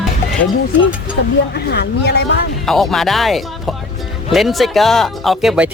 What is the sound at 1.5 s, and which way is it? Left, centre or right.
Speech, left.